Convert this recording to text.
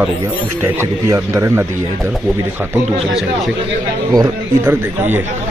हो गया उस टाइप से, क्योंकि अंदर है नदी है इधर, वो भी दिखाता हूँ दूसरी साइड से। और इधर देखो ये।